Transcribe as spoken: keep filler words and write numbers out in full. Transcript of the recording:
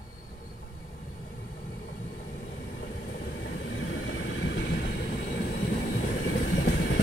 (no speech)